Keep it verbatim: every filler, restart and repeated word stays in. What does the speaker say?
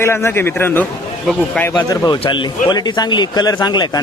पहिला नग आहे मित्रांनो, बघू काय बाजार भाव चालले. क्वालिटी चांगली, कलर चांगला आहे.